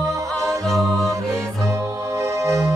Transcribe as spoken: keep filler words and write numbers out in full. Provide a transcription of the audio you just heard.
À l'horizon.